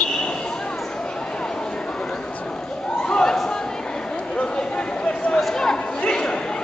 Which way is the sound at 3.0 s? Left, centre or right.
Centre.